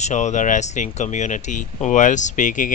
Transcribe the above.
Show the wrestling community. While speaking.